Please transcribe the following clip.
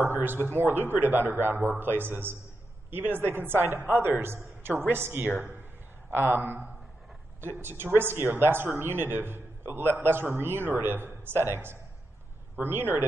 Workers with more lucrative underground workplaces, even as they consigned others to riskier, less remunerative settings. Remunerative.